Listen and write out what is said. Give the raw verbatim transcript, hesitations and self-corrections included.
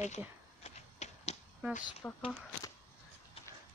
No spoko.